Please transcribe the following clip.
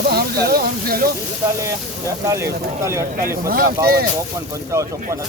45, 46, 47, 48, 50, 52, 54, 55, 56.